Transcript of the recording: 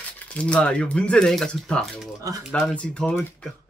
뭔가 이거 문제 내니까 좋다, 여보. 나는 지금 더우니까.